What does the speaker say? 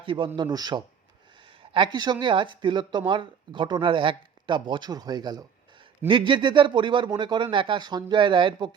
রাখি বন্ধন উৎসব। একই সঙ্গে আজ তিলোত্তমার ঘটনার একটা বছর হয়ে গেল। নির্যাতিতার পরিবার মনে করেন একা সঞ্জয় রায়ের পক্ষে।